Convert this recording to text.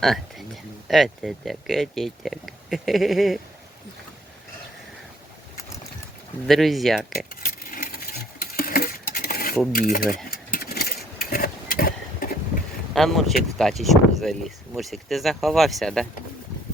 А, так, так, так. Друзяки. Побігли. А Мурчик в тачечку заліз. Мурсик, ти заховався, да?